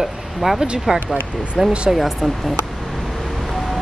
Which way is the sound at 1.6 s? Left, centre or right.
Centre.